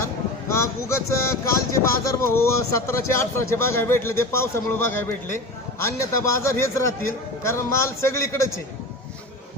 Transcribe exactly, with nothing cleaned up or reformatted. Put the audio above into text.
अ, उगाच काल जे बाजार भाव सतराशे अठराशे बघायला भेटले, ते पावसामुळे बघायला भेटले, अन्यथा बाजार हेच राहतील, कारण माल सगळीकडेच आहे.